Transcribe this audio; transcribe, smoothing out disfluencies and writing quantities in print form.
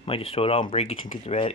Might just throw it out and break it and get